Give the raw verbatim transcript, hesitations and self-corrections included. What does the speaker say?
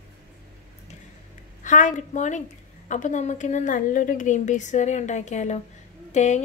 Hi, good morning. അപ്പോൾ നമുക്കിന്ന് നല്ലൊരു ഗ്രീൻ പീസ് കറി ഉണ്ടാക്കിയാലോ? തേങ്ങ.